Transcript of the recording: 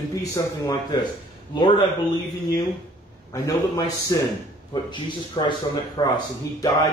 Be something like this. Lord, I believe in you. I know that my sin put Jesus Christ on that cross, and he died.